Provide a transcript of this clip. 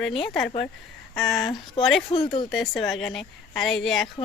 নিয়ে তারপর পরে ফুল তুলতে এসছে বাগানে। আর এই যে এখন।